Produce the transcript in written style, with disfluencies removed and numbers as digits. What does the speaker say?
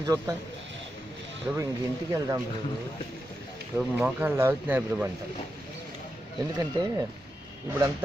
చూస్తాను ప్రభు, ఇంక ఇంటికి వెళ్దాం ప్రభు, ప్రభు మోకాళ్ళు లాగుతున్నాయి ప్రభు అంటారు. ఎందుకంటే ఇప్పుడంతా.